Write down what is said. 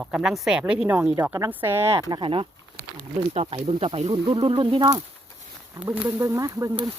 อกกำลังแสบเลยพี่น้องนี่ดอกกำลังแสบนะคะเนาะ เบิ่งต่อไปเบิ่งต่อไปรุ่นรุ่นรุ่นรุ่นพี่น้อง เบิ่งเบิ่งเบิ่งมาเบิ่งเบิ่ง